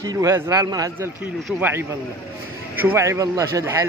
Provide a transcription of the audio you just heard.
كيلو هاز، راه المرأة هزه الكيلو. شوف عباد الله، شوف عباد الله شاد الحالة.